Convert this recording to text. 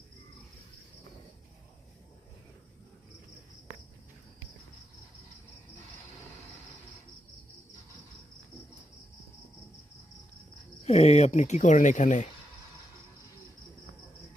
এই আপনি কি করেন এখানে?